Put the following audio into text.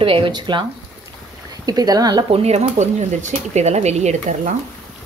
வேக வச்சுக்கலாம். இப்போ இதெல்லாம் நல்லா பொன்னிறமாக பொரிஞ்சு வந்துருச்சு. இப்போ இதெல்லாம் வெளியே எடுத்துடலாம்.